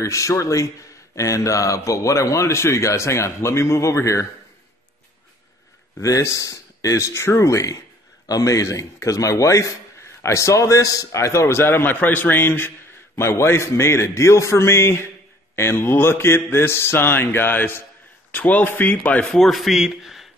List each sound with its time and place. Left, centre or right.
0.0 s speech: left
5.9 s a man's voice: left
19.2 s a man's voice: centre